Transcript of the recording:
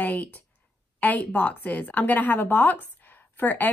8 boxes. I'm going to have a box for